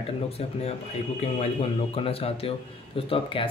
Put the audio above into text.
Pattern lock से अपने आप आईकू के मोबाइल को अनलॉक करना चाहते हो दोस्तों आप कैसे।